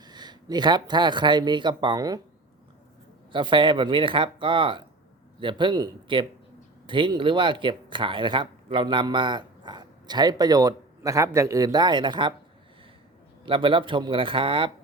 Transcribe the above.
นี่ครับถ้าใครมีกระป๋อง กาแฟแบบนี้นะครับ ก็ อย่าเพิ่งเก็บทิ้งหรือว่าเก็บขายนะครับ เรานำมา ใช้ประโยชน์นะครับ อย่างอื่นได้นะครับ เราไปรับชมกันนะครับ